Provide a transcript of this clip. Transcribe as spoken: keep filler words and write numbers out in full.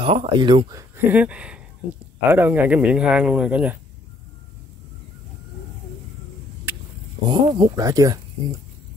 Đó, y luôn. Ở đâu ngay cái miệng hang luôn này cả nhà. Ủa, múc đã chưa?